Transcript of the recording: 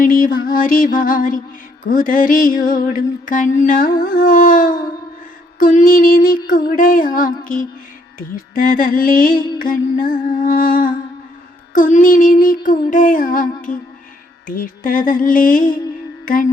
വാരി വാരി കുതറിയോടും കണ്ണാ, കുന്നിനെ നീ കുടയാക്കി തീർത്തതല്ലേ കണ്ണാ, കുന്നിനെ നീ കുടയാക്കി തീർത്തതല്ലേ കണ്ണാ.